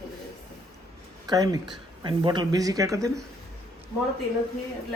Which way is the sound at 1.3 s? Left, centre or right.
Centre.